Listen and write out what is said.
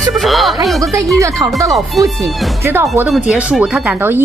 是不是忘了还有个在医院躺着的老父亲？直到活动结束，他赶到医。